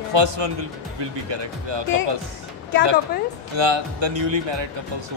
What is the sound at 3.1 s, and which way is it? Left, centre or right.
Speech, left.